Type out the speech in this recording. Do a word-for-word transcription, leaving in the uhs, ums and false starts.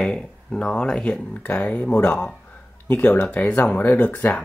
Nó lại hiện cái màu đỏ, như kiểu là cái dòng nó đã được giảm.